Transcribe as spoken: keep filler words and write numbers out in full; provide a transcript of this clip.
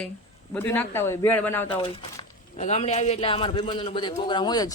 બધું નાખતા હોય, ભેળ બનાવતા હોય. ગામડે આવીએ એટલે અમારા ભાઈબંધોનો બધે પ્રોગ્રામ હોય જ.